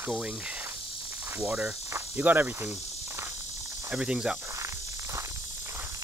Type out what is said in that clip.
Going, water, you got everything. Everything's up.